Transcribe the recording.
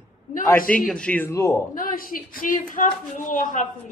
No, I think she's Luo. No, she is half Luo, half.